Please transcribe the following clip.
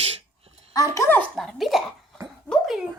Arkadaşlar, bir de bugün.